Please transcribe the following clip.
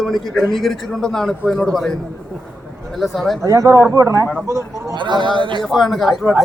മണിക്ക് ക്രമീകരിച്ചിട്ടുണ്ടെന്നാണ് ഇപ്പോൾ എന്നോട് പറയുന്നത്. അല്ല സാറേ? അത് ഞങ്ങൾക്ക് ഒരു ഉറപ്പ് കിട്ടണേ. DFO ആണ് കലക്ടറുമായിട്ട്.